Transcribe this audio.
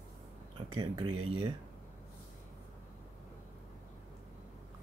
Oke, agree aja.